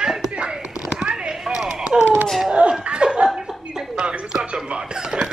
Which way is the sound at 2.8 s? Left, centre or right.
Right.